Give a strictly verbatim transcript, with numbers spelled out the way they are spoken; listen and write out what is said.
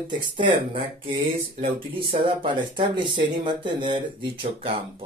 Externa, que es la utilizada para establecer y mantener dicho campo.